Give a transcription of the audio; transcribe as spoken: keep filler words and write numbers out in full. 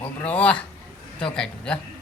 ગોબરો તો કાઢ્યું જા.